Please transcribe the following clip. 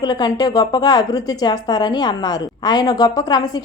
కంటే గొప్పగా అభివృద్ధి చేస్తారని అన్నారు. ఆయన గొప్ప క్రమశిక్షణ.